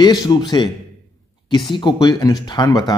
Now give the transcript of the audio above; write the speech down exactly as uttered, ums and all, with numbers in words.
विशेष रूप से किसी को कोई अनुष्ठान बताना।